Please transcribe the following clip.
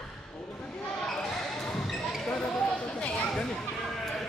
得得得得得，緊要。